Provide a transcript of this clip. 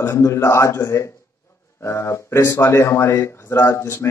अल्हम्दुलिल्लाह आज जो है प्रेस वाले हमारे हजरात, जिसमें।